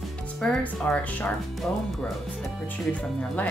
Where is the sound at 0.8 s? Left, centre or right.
Left.